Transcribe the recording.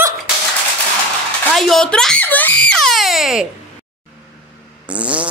¡Ay, otra vez!